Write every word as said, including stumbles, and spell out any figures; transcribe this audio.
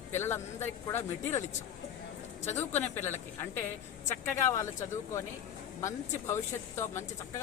పిల్లలందరికీ కూడా మెటీరియల్ ఇచ్చాం చదువుకునే పిల్లలకి. అంటే చక్కగా వాళ్ళు చదువుకొని మంచి భవిష్యత్తుతో మంచి చక్కగా.